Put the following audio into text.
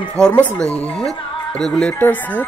Transformers नहीं है, regulators हैं।